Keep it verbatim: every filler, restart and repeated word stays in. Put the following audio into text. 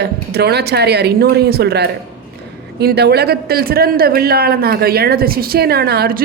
துரோணாச்சாரியார் இன்னொரையும் சொல்றாரு, இந்த உலகத்தில் சிறந்த வில்லாளனாக எனது சிஷ்யனான அர்ஜுன்.